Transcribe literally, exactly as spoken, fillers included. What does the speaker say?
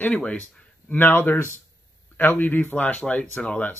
Anyways, now there's L E D flashlights and all that.